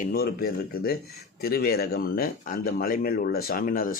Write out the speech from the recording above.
இன்னொரு பேர் இருக்குது திருவேரகம்னு. அந்த மலை மேல் உள்ள சாமிநாத.